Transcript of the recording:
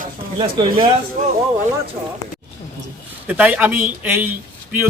ইলিয়াস কই, ইলিয়াস? তাই আমি এই প্রিয়।